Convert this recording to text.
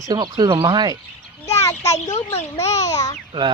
ซื้อขนมมาให้ อยากแต่งรูปเหมือนแม่อะ